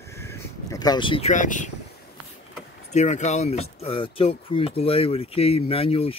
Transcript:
Power seat tracks. Steering column is tilt, cruise, delay with a key, manual.